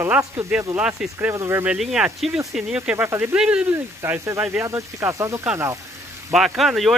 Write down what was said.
Lasque o dedo lá, se inscreva no vermelhinho e ative o sininho que vai fazer blim, blim, blim. Aí você vai ver a notificação do canal. Bacana? E hoje